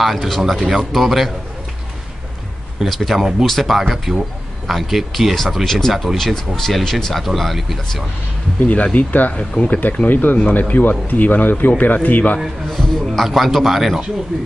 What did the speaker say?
Altri sono andati via a ottobre, quindi aspettiamo buste paga più anche chi è stato licenziato o si è licenziato la liquidazione. Quindi la ditta comunque Tecnoit non è più attiva, non è più operativa? A quanto pare no.